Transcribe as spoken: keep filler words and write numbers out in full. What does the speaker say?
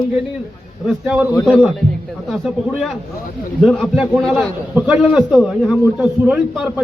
रस्त्यावर उतरला. आता असं पकडूया, जर आपल्या कोणाला पकडलं नसतं आणि हा मोर्चा सुरळीत पार पडला.